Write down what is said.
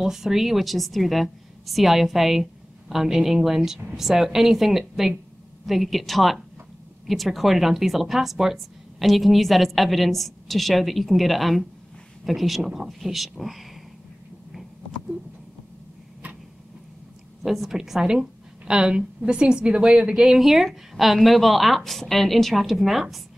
3, which is through the CIFA in England. So anything that they get taught gets recorded onto these little passports, and you can use that as evidence to show that you can get a vocational qualification. So this is pretty exciting. This seems to be the way of the game here, mobile apps and interactive maps.